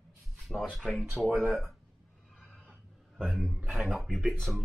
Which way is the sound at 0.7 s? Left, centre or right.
Centre.